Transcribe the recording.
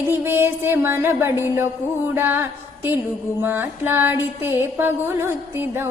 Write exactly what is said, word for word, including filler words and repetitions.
వేసే మన బడిలో కూడా తెలుగు మాట్లాడితే పగులుద్ది.